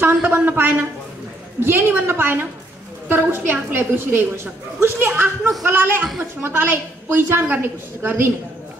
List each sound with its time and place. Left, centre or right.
0.0 s a woman's voice: right